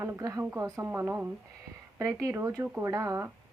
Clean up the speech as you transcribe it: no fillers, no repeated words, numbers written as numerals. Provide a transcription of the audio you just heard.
అనుగ్రహం కోసం మనం ప్రతిరోజు కూడా.